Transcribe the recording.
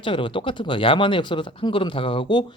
그러면 똑같은 거야. 야만의 역사로 한 걸음 다가가고.